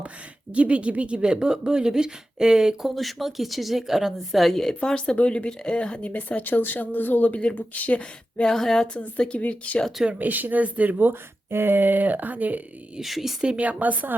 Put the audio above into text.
Gibi gibi gibi böyle bir konuşma geçecek aranızda. Varsa böyle bir hani mesela çalışanınız olabilir bu kişi veya hayatınızdaki bir kişi, atıyorum eşinizdir bu. Hani şu isteğimi yapmazsan